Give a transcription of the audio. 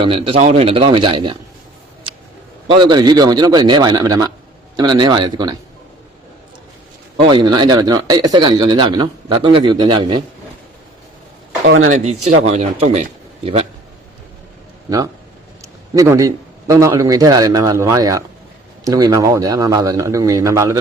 နဲ့1000ထွင်းတော့1000ပဲကြာရဗျ။ပေါ့တော့ကရွေးပြောမှာကျွန်တော်ကနေပါရင်အမတမအမတနေပါရဲ့ဒီကုန်းနိုင်ဟုတ်ပါပြီနော်အဲ့ကြတော့ကျွန်တော်အဲ့အဆက်ကနေကျွန်တော်ပြန်ပြမယ်နော်ဒါသုံးကစီကိုပြန်ပြပြီမယ်။အော်ခဏနဲ့ဒီ6 6ခွန်ပဲကျွန်တော်ထုတ်မယ်ဒီဘက်နော်နှစ်ကုန်ဒီ3000အလူငွေထည့်ထားတဲ့မန်ဘာသမားတွေကအလူငွေမန်ပါပေါ့ဗျာမန်ပါဆိုကျွန်တော်အလူငွေမန်ပါလို့။